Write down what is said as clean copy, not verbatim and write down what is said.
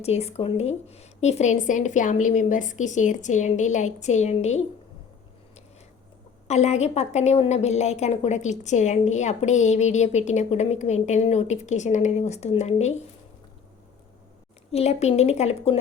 చేసుకోండి. మీ friends and family మెంబర్స్కి share చేయండి, లైక్ చేయండి. అలాగే పక్కనే ఉన్న బెల్ ఐకాన్ కూడా క్లిక్ చేయండి. అప్పుడే ఏ వీడియో పెట్టినా కూడా మీకు వెంటనే నోటిఫికేషన్ అనేది వస్తుందండి. ఇలా పిండిని కలుపుకున్న.